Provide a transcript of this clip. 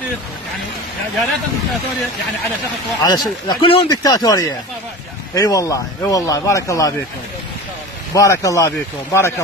يعني يا ريت الدكتاتورية يعني على شخص واحد. لا كلهم دكتاتوريه. اي والله، اي والله، بارك الله فيكم. بارك الله فيكم، بارك.